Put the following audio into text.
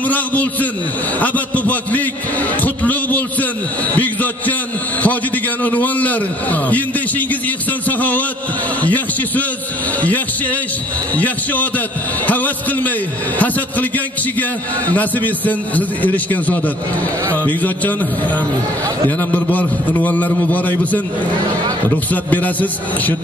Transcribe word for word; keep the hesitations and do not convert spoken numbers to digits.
Hamroh bo'lsin, abad poklik qutlug' bo'lsin. Bekzodjon hoji degan unvonlar. Endi ishingiz ehson saxovat, yaxshi so'z, yaxshi ish, yaxshi odat. Havas qilmay, hasad qilgan kishiga nasib etsin siz erishgan saodat. Bekzodjon, yana bir bor unvonlar muborak bo'lsin. Ruxsat berasiz shu.